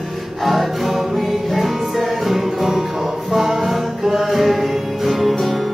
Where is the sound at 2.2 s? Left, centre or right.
Centre.